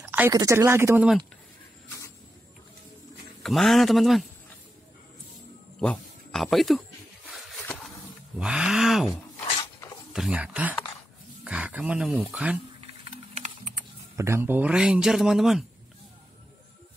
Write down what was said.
Ayo kita cari lagi teman-teman. Kemana teman-teman? Wow, apa itu? Wow, ternyata kakak menemukan pedang Power Ranger teman-teman.